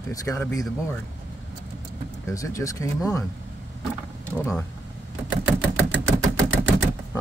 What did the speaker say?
It's got to be the board because it just came on. Hold on.